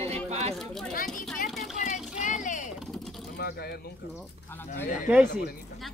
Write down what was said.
Manifiesten por el chele. No me va a caer nunca. No. Casey.